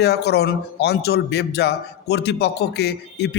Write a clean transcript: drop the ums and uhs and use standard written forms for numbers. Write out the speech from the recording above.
করণ অঞ্চল বেপজা কর্তৃপক্ষকে।